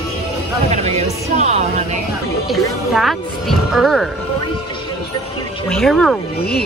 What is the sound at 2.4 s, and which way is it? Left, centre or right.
Speech, centre.